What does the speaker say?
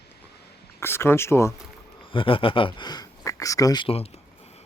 Kıskanç Doğan. Kıskanç Doğan.